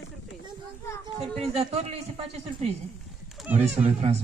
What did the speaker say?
Surprinzătorului se face surprize. Vrei să le transmiți?